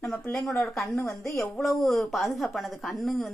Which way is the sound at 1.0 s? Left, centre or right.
Left.